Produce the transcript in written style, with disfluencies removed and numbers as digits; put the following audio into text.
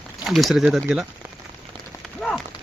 दुसऱ्या येतात गेला.